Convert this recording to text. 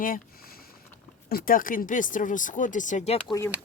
Ні. Так він швидко розходиться. Дякуємо.